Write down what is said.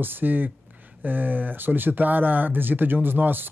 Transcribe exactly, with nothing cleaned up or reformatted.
Você é, solicitar a visita de um dos nossos.